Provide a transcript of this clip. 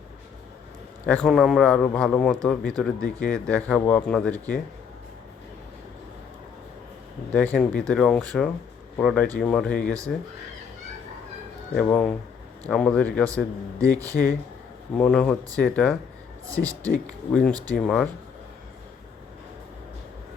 এখন আমরা আরও ভালো মতো ভিতরের দিকে দেখাবো আপনাদেরকে। দেখেন ভিতরের অংশ পুরোটাই টিউমার হয়ে গেছে এবং আমাদের কাছে দেখে মনে হচ্ছে এটা cystic Wilms tumour.